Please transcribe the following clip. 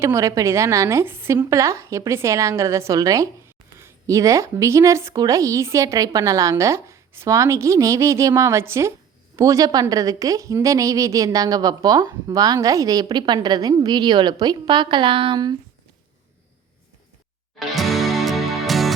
முறைப்படி தான் நான் சிம்பிளாக எப்படி செய்யலாங்கிறத சொல்கிறேன். இதை பிகினர்ஸ் கூட ஈஸியாக ட்ரை பண்ணலாங்க. சுவாமிக்கு நெய்வேத்தியமாக வச்சு பூஜை பண்ணுறதுக்கு இந்த நெய்வேத்தியம் தாங்க வைப்போம். வாங்க இதை எப்படி பண்ணுறதுன்னு வீடியோவில் போய் பார்க்கலாம்.